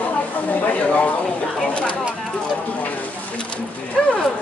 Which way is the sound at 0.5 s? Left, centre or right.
Left.